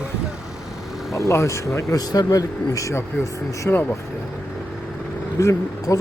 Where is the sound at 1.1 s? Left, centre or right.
Left.